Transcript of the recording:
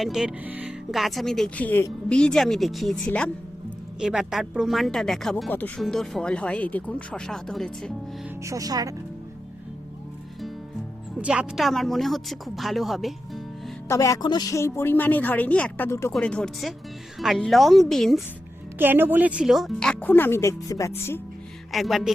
প্ল্যান্টের গাছ আমি বীজ আমি দেখিয়েছিলাম, এবার তার প্রমাণটা দেখাবো কত সুন্দর ফল হয়। এই দেখুন শশা ধরেছে। শশার জাতটা আমার মনে হচ্ছে খুব ভালো হবে, তবে এখনো সেই পরিমাণে ধরেনি, একটা দুটো করে ধরছে। আর লং বিনস কেন বলেছিল এখন আমি দেখতে পাচ্ছি, একবার।